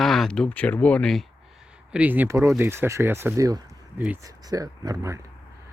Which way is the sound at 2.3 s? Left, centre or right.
Right.